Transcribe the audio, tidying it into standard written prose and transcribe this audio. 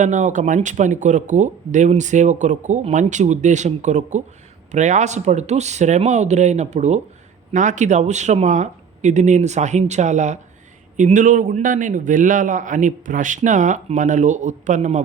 ఒక మంచి పని కొరకు, దేవుని సేవ కొరకు, మంచి ఉద్దేశం కొరకు ప్రయాసపడుతూ శ్రమ ఎదురైనప్పుడు నాకు ఇది అవసరమా, ఇది నేను సహించాలా, ఇందులో గుండా నేను వెళ్ళాలా అని ప్రశ్న మనలో ఉత్పన్నం.